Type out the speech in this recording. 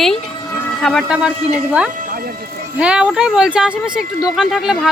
এই খাবার টাবার কিনে দেবা। হ্যাঁ ওটাই বলছে, আশেপাশে একটু দোকান থাকলে ভালো।